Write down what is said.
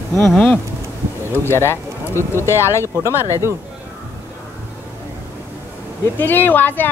रुक जरा, तू तू ते आला की फोटो मार रहा है तू। दीप्ति जी, वहाँ से।